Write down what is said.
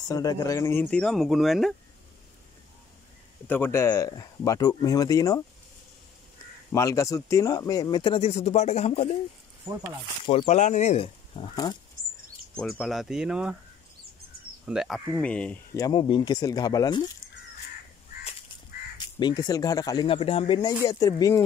ලස්සනට කරගෙන ගිහින් තියෙනවා මුගුණු වැන්න. එතකොට බටු මෙහෙම තියෙනවා. මල් ගසුත් තියෙනවා. මේ මෙතන තියෙන සුදු පාට ගහ මොකද? පොල් පලා. පොල් පලානේ නේද? අහහ. පොල් පලා තියෙනවා. හොඳයි, අපි මේ යමු බින් කෙසෙල් ගහ බලන්න. බින් කෙසෙල් ගහට කලින් අපිට හම්බෙන්නේ නැහැ ඇත්තට බින්.